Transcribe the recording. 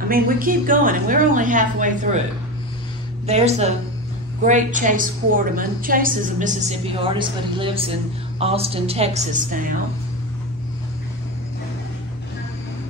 I mean, we keep going, and we're only halfway through. There's the great Chase Quarterman. Chase is a Mississippi artist, but he lives in Austin, Texas now.